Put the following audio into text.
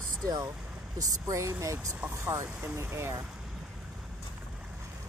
Still, the spray makes a heart in the air.